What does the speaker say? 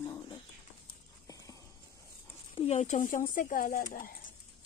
有种种色啊啦。